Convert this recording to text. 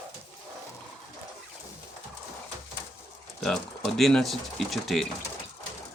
Так, 11,4.